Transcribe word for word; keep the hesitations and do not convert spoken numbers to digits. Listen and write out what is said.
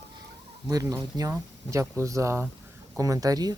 Мирного дня. Дякую за коментарі.